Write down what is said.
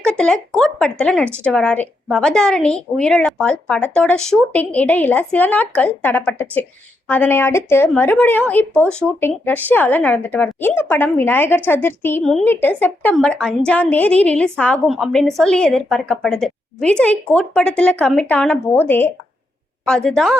இயக்கத்துல கோட் படத்துல நடிச்சிட்டு வராரு. பவதாரணி உயிரிழப்பால் படத்தோட ஷூட்டிங் இடையில சில நாட்கள் தடப்பட்டுச்சு. அதனை அடுத்து மறுபடியும் இப்போ ஷூட்டிங் ரஷ்யால நடந்துட்டு வருது. இந்த படம் விநாயகர் சதுர்த்தி முன்னிட்டு செப்டம்பர் 5ஆம் தேதி ரிலீஸ் ஆகும் அப்படின்னு சொல்லி எதிர்பார்க்கப்படுது. விஜய் கோட் படத்துல கமிட் ஆன போதே அதுதான்.